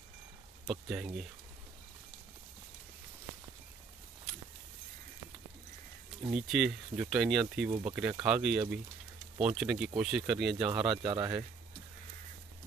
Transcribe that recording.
पक जाएंगे। नीचे जो टहनियाँ थी वो बकरियाँ खा गई, अभी पहुँचने की कोशिश कर रही हैं जहाँ हरा चारा है।